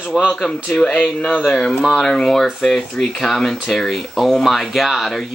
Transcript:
Welcome to another Modern Warfare 3 commentary. Oh my god, are you